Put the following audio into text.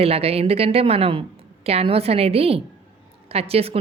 ఇలాగ, ఎందుకంటే మనం క్యాన్వాస్ అనేది కట్ చేసుకుంటే.